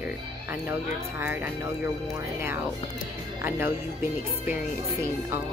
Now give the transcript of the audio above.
I know you're tired. I know you're worn out. I know you've been experiencing